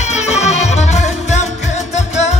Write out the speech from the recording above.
Cântăm, cântăm, că